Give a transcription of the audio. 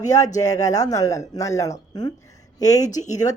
Jayakala Nallalam. Age.